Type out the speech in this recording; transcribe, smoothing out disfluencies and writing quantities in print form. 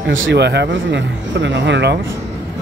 And see what happens. We're gonna put in $100.